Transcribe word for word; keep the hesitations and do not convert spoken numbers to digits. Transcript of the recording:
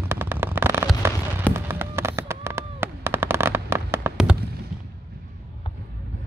Awesome!